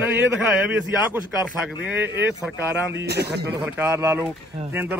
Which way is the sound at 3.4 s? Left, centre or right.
Centre.